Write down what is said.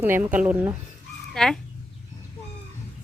แหนมันก็หล่นเนาะใช่